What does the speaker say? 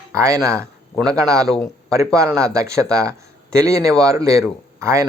ఆయన గుణగణాలు, పరిపాలనా దక్షత తెలియని వారు లేరు. ఆయన.